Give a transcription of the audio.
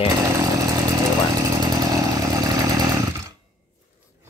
Các bạn.